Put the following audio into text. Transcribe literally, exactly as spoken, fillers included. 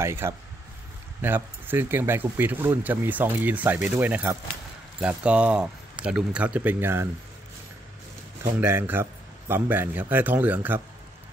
ครับ นะครับซึ่งเกงแบรนด์กุมปีทุกรุ่นจะมีซองยีนใส่ไปด้วยนะครับ แล้วก็กระดุมครับจะเป็นงาน ทองแดงครับปั๊มแบนครับไอ้ทองเหลืองครับ